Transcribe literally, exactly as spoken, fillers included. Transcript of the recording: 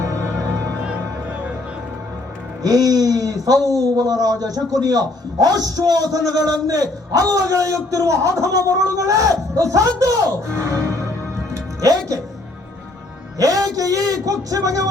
ಈ ಸೌಬಲ ರಾಜ ಶಕುನಿಯ ಆಶ್ವಾಸನಗಳನ್ನೇ ಅಲ್ಲಗಳೆಯುತ್ತಿರುವ ಅಧಮ ಮರಳುಗಳೇ ಸಾಧು. ಏಕೆ ಏಕೆ ಈ ಕುಕ್ಷಿ ಬಗೆ?